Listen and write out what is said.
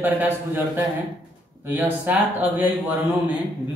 प्रकाश गुजरता है तो यह 7 अव्ययी वर्णों में।